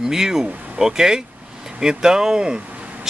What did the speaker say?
Mil, ok? Então,